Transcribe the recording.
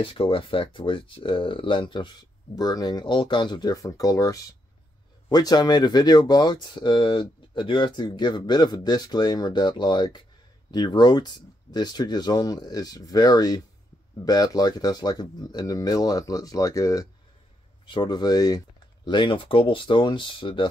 Disco effect, with lanterns burning all kinds of different colors, which I made a video about. I do have to give a bit of a disclaimer that like the road this street is on is very bad. Like it has like in the middle, it's like a sort of a lane of cobblestones that